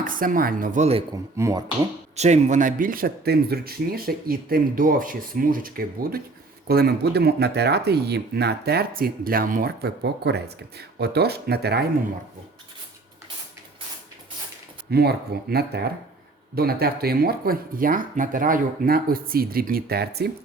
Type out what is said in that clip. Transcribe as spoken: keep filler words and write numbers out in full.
Максимально велику моркву. Чим вона більша, тим зручніше і тим довші смужечки будуть, коли ми будемо натирати її на терці для моркви по-корейськи. Отож, натираємо моркву. Моркву натер. До натертої моркви я натираю на ось цій дрібній терці.